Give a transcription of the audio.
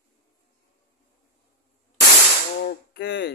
Oke.